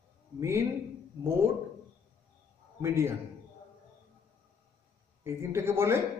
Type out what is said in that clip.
মিন, mode, median, এই তিনটাকে বলে।